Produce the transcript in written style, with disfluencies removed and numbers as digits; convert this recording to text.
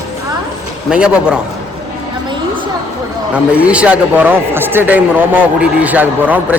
நம்ம எங்கே போக போகிறோம்? நம்ம ஈஷாக்கு போகிறோம். ஃபஸ்ட்டு டைம் ரோமாவை கூட்டிகிட்டு ஈஷாக்கு போகிறோம்.